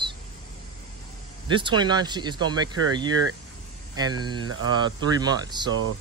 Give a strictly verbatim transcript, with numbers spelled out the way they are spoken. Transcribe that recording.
This twenty-ninth, she is gonna make her a year and uh, three months. So.